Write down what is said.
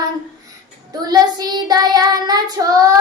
તુલસી દયા ન.